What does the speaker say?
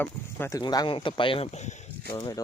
มาถึงรังต่อไปนะครับ โดนไม่โดน